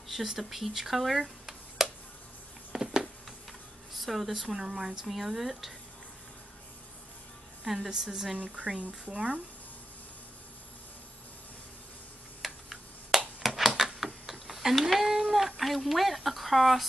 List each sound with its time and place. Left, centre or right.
0.1 s speech: centre
2.7 s a sound: centre
3.9 s speech: centre
7.6 s a woman's voice: centre
8.5 s speech: right
12.4 s a sound: centre
13.9 s tick-tock: centre
15.3 s speech: centre